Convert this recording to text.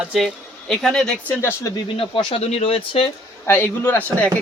যে এখানে দেখছেন যে আসলে বিভিন্ন প্রসাধনী রয়েছে, এগুলোর আসলে এক।